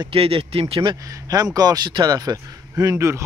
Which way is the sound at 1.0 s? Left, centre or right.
Right.